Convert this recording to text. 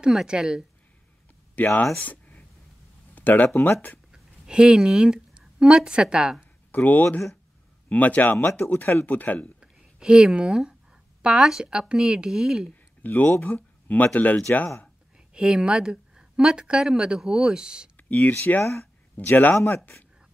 मचल। प्यास तड़प मत। हे नींद मत सता। क्रोध मचा मत उथल पुथल। हे मोह पाश अपने ढील। लोभ मत ललचा। हे मद मत कर मदहोश। ईर्ष्या जला मत।